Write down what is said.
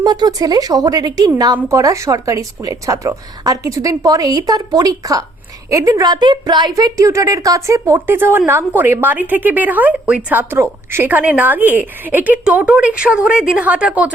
মাত্র ছেলে শহরের একটি নামকরা সরকারি স্কুলের ছাত্র। আর কিছুদিন পরেই তার পরীক্ষা। এদিন রাতে প্রাইভেট টিউটরের কাছে পড়তে যাওয়ার নাম করে বাড়ি থেকে বের হয় ওই ছাত্র। সেখানে না গিয়ে একটি টোটো রিক্সা ধরে দিনহাটা।